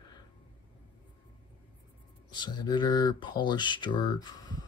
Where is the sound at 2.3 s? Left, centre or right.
Centre.